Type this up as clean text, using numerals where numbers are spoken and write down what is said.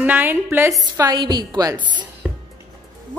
9 plus 5 equals?